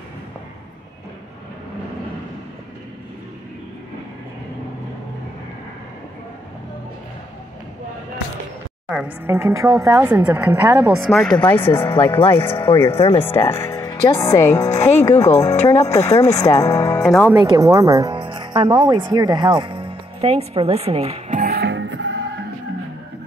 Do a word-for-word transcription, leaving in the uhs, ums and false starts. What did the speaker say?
Arms and control thousands of compatible smart devices like lights or your thermostat. Just say, "Hey Google, turn up the thermostat," and I'll make it warmer. I'm always here to help. Thanks for listening.